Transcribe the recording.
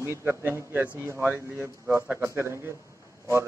उम्मीद करते हैं कि ऐसे ही हमारे लिए व्यवस्था करते रहेंगे और।